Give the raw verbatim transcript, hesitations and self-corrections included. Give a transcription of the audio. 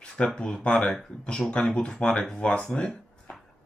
sklepu marek, poszukaniu butów marek własnych.